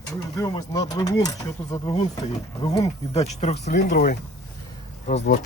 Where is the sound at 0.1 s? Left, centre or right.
Centre.